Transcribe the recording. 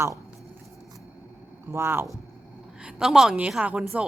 ว้าว ต้องบอกอย่างนี้ค่ะคนโส